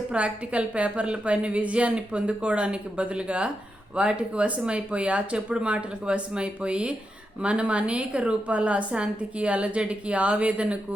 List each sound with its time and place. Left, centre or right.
0.1 s a woman's voice: right